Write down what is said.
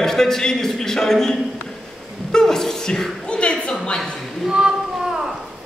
Ночей не спишь, а они... Ну вас всех. Кутается в мантию. Папа!